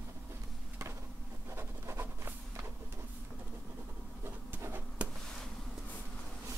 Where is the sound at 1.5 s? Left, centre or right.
Right.